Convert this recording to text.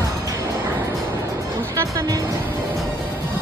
惜しかったね。